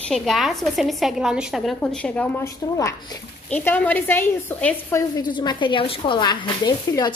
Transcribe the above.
Chegar, se você me segue lá no Instagram, quando chegar eu mostro lá. Então, amores, é isso. Esse foi o vídeo de material escolar de filhote.